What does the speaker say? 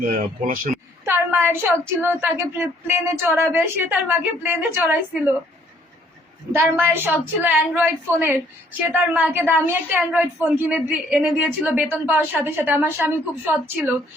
পলাশের তার মায়ের শখ ছিল তাকে প্লেনে চড়াবে, সে তার মাকে প্লেনে চড়াইছিল। তার মায়ের শখ ছিল অ্যান্ড্রয়েড ফোনের, সে তার মাকে দামি একটা অ্যান্ড্রয়েড ফোন কিনে এনে দিয়েছিল বেতন পাওয়ার সাথে সাথে। আমার স্বামী খুব সৎ ছিল।